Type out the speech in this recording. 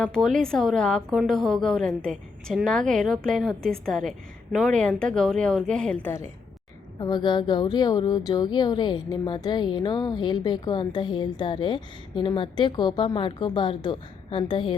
Police ಅವರು ಹಾಕ್ಕೊಂಡು ಹೋಗೋರಂತೆ, ಚೆನ್ನಾಗಿ ಏರೋಪ್ಲೇನ್ ಹೊತ್ತಿಸ್ತಾರೆ ನೋಡಿ ಅಂತ ಗೌರಿ ಅವ್ರಿಗೆ ಹೇಳ್ತಾರೆ. ಅವಾಗ ಗೌರಿ ಅವರು, ಜೋಗಿ ಅವರೇ, ನಿಮ್ಮ ಹತ್ರ ಏನೋ ಹೇಳಬೇಕು ಅಂತ ಹೇಳ್ತಾರೆ, ನೀನು ಮತ್ತೆ ಕೋಪ ಮಾಡ್ಕೋಬಾರ್ದು ಅಂತ.